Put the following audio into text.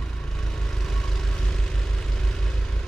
(no speech)